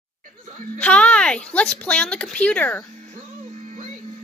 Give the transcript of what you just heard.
Hi, let's play on the computer.